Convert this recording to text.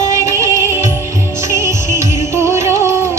শিশিরগুলো।